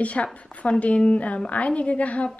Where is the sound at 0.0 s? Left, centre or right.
Left.